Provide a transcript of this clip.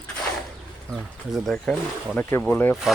এই যে দেখেন, অনেকে বলে।